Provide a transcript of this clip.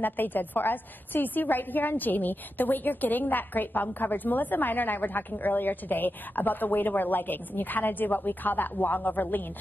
That they did for us. So you see right here on Jamie, the way you're getting that great bum coverage. Melissa Minor and I were talking earlier today about the way to wear leggings, and you kind of do what we call that long over lean.